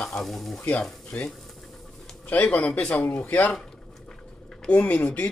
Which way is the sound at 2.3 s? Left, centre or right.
Left.